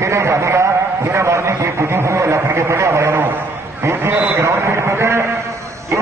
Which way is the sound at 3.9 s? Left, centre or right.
Right.